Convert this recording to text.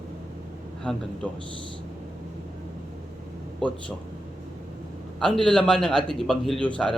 hanggang 2. 8. Ang nilalaman ng ating ebanghelyo sa araw